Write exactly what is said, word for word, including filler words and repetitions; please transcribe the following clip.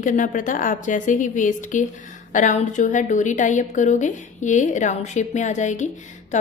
करना पड़ता। आप जैसे ही वेस्ट के अराउंड जो है डोरी टाई अप करोगे ये राउंड शेप में आ जाएगी। तो।